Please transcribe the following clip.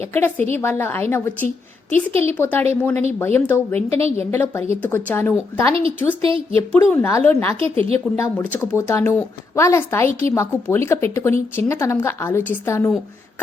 ఎక్కడ సిరి వాళ్ళ ఆయన వచ్చి తీసుకెళ్లిపోతాడేమోనని భయంతో వెంటనే ఎండలో పరిగెత్తుకొచ్చాను. దానిని చూస్తే ఎప్పుడూ నాలో నాకే తెలియకుండా ముడుచుకుపోతాను. వాళ్ళ స్థాయికి మాకు పోలిక పెట్టుకుని చిన్నతనంగా ఆలోచిస్తాను.